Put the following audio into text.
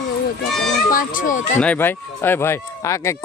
5-6 હતા. નહીં ભાઈ, અરે ભાઈ, આ કંઈક.